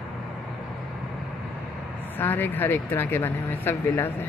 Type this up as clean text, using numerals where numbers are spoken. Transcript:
सारे घर एक तरह के बने हुए हैं, सब विलास हैं।